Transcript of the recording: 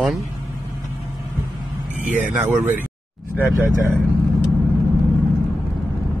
On. Yeah, now we're ready. Snapchat time.